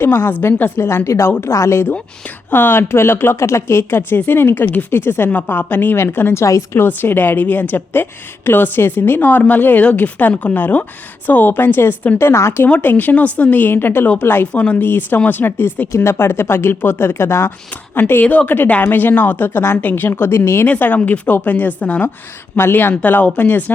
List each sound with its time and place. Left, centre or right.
0.0 s speech: left
12.6 s speech: left
20.7 s speech: left